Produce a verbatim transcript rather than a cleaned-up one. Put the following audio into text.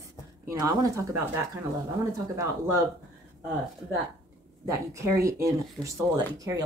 You know, I wanna talk about that kind of love. I wanna talk about love uh, that, that you carry in your soul, that you carry.